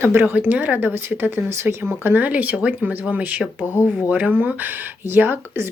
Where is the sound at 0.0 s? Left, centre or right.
Right.